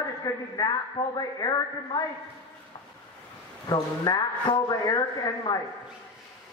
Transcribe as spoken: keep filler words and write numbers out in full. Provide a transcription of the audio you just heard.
It's going to be Matt followed by Eric and Mike. So Matt followed by Eric and Mike.